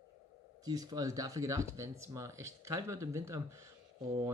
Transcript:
Die ist quasi dafür gedacht, wenn es mal echt kalt wird im Winter. Und